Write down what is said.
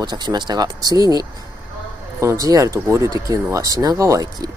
到着しましたが、次にこの JR と合流できるのは品川駅。